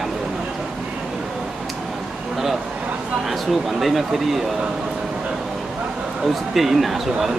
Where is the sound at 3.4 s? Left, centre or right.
Centre.